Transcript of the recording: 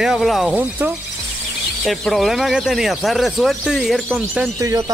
He hablado juntos. El problema que tenía se ha resuelto y él contento y yo también.